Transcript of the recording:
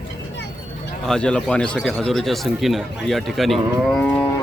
आज याला पाहण्यासाठी हजारोच्या संख्येनं या ठिकाणी.